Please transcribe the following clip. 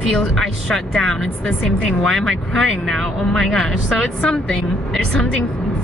I shut down. It's the same thing. Why am I crying now? Oh my gosh. So it's something. There's something.